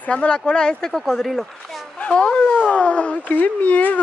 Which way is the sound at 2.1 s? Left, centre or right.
Centre.